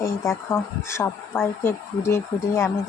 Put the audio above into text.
এই দেখো সবাইকে ঘুরিয়ে ঘুরিয়ে আমি।